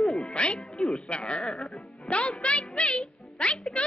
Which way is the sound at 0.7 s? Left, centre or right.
Centre.